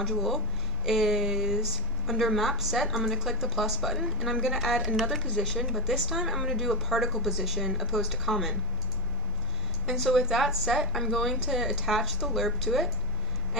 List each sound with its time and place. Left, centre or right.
0.8 s a sound: centre
2.0 s speech: centre
5.2 s speech: centre
5.5 s speech: centre
9.8 s speech: centre
11.4 s speech: centre